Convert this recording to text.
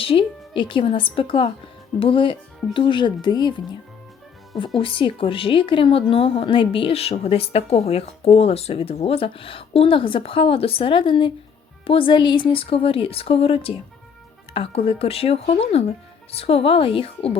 Які вона спекла, були дуже дивні. В усі коржі, крім одного, найбільшого, десь такого, як колесо від воза, Унах запхала до середини по залізній сковороді. А коли коржі охолонули, сховала їх у